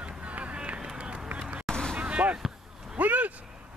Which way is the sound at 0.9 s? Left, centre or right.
Right.